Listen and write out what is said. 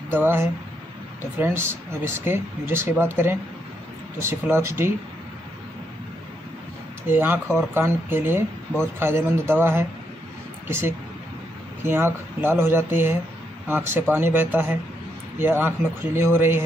दवा है। तो फ्रेंड्स, अब इसके यूजेस की बात करें तो सिप्लॉक्स डी ये आँख और कान के लिए बहुत फ़ायदेमंद दवा है। किसी की आँख लाल हो जाती है, आँख से पानी बहता है या आँख में खुजली हो रही है।